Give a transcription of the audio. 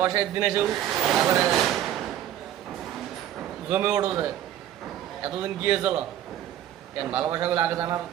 ভালোবাসার দিন এসেও একবারে জমে ওঠো যায়। এতদিন গিয়েছিল কেন? ভালোবাসাগুলো আগে জানার।